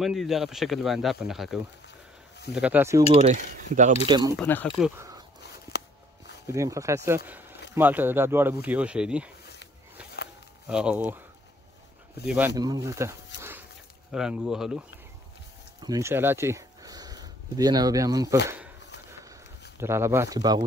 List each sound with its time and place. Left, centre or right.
0.0 s speech: centre
3.2 s speech: right
4.1 s speech: centre
4.4 s speech: centre
5.7 s a sound: left
6.4 s speech: centre
7.2 s a sound: centre
7.7 s speech: centre
10.7 s speech: centre
12.3 s speech: centre
13.4 s dog: centre
14.1 s speech: centre
15.8 s speech: centre
19.8 s speech: centre